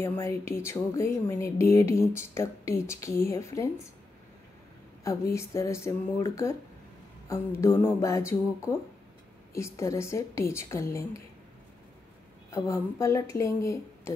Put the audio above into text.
हमारी टीच हो गई। मैंने 1.5 इंच तक टीच की है फ्रेंड्स। अब इस तरह से मोड़कर हम दोनों बाजुओं को इस तरह से टीच कर लेंगे। अब हम पलट लेंगे। तो।